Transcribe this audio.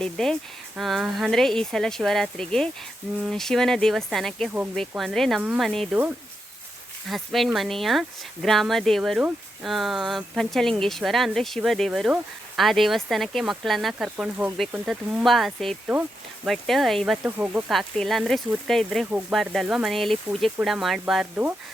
ಇದ್ದೆ. ಅಂದರೆ ಈ ಸಲ ಶಿವರಾತ್ರಿಗೆ ಶಿವನ ದೇವಸ್ಥಾನಕ್ಕೆ ಹೋಗಬೇಕು. ಅಂದರೆ ನಮ್ಮ ಮನೆಯದು ಹಸ್ಬೆಂಡ್ ಮನೆಯ ಗ್ರಾಮ ದೇವರು ಪಂಚಲಿಂಗೇಶ್ವರ, ಅಂದರೆ ಶಿವದೇವರು. ಆ ದೇವಸ್ಥಾನಕ್ಕೆ ಮಕ್ಕಳನ್ನು ಕರ್ಕೊಂಡು ಹೋಗಬೇಕು ಅಂತ ತುಂಬ ಆಸೆ ಇತ್ತು. ಬಟ್ ಇವತ್ತು ಹೋಗೋಕ್ಕಾಗ್ತಿಲ್ಲ. ಅಂದರೆ ಸೂತಕ ಇದ್ದರೆ ಹೋಗಬಾರ್ದಲ್ವ, ಮನೆಯಲ್ಲಿ ಪೂಜೆ ಕೂಡ ಮಾಡಬಾರ್ದು.